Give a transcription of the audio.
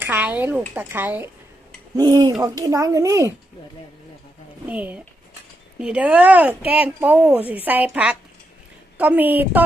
ไคร้ลูกตะไคร้ นี่ของกินน้องอยู่นี่ นี่ นี่เด้อแกงปูสิใส่ผัก ก็มีต้น